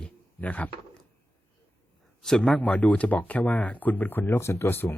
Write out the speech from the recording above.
นะครับ ส่วนมากหมอดูจะบอกแค่ว่าคุณเป็นคนโลกส่วนตัวสูง